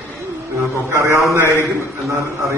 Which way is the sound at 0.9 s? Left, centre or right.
Right.